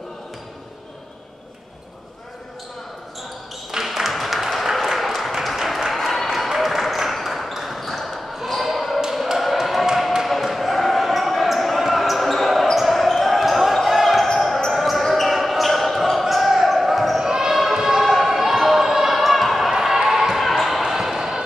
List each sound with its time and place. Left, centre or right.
3.7 s applause: centre
6.1 s basketball bounce: centre
7.5 s a sound: centre
8.5 s basketball bounce: centre
9.4 s a sound: centre
10.4 s basketball bounce: centre
17.3 s basketball bounce: centre